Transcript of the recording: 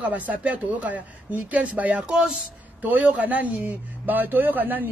Basaper, toyoka Nikens, Bayakos, toyoka nani, toyoka nani.